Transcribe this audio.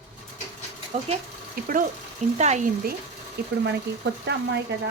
Okay, ఇప్పుడు ఇంత అయ్యింది. ఇప్పుడు మనకి కొత్త అమ్మాయి కదా.